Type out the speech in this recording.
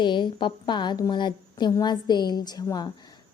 पप्पा तुम्हाला तेव्हाच देईल जेव्हा.